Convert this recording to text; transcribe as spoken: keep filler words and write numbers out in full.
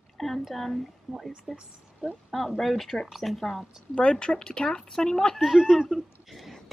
And um, what is this book? Oh, Road Trips in France. Road trip to Caths, anyone?